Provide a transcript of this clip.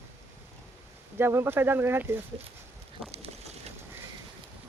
जेवण बसायला दांडगं घालते असं.